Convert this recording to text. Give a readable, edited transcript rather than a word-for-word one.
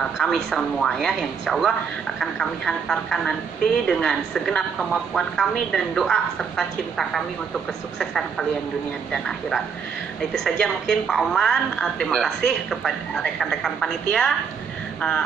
Kami semua ya, yang insya Allah akan kami hantarkan nanti dengan segenap kemampuan kami dan doa serta cinta kami untuk kesuksesan kalian dunia dan akhirat. Nah, itu saja mungkin Pak Oman. Terima kasih kepada rekan-rekan panitia.